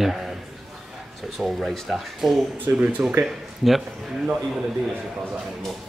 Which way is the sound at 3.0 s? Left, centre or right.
Right.